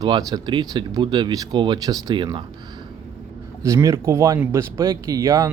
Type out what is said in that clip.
20-30 буде військова частина. З міркувань безпеки я